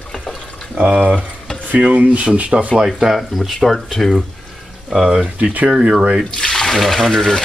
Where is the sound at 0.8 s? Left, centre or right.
Right.